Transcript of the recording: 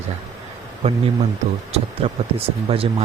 पण मी म्हणतो छत्रपती संभाजी.